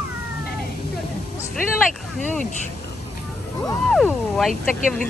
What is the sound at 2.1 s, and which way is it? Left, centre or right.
Speech, centre.